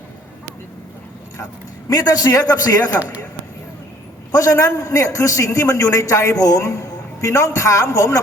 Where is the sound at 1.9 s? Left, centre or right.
Left.